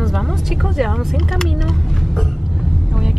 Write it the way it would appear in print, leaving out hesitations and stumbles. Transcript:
Nos vamos, chicos, ya vamos en camino. Voy aquí.